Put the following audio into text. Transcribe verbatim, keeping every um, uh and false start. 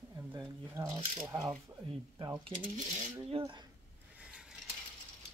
And then you also have a balcony area.